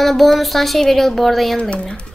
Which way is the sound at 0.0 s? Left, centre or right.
Centre.